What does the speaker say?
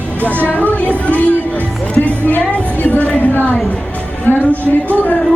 Чарує світ Деснянський зореграй, на рушнику.